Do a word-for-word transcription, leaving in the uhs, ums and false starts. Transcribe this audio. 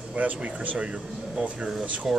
Last week or so, your both your scorers.